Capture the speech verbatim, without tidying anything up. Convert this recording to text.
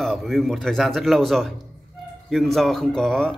Ở với mình một thời gian rất lâu rồi, nhưng do không có.